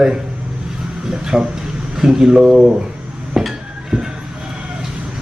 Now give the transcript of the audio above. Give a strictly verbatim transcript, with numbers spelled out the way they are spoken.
ย นะครับครึ่งกิโล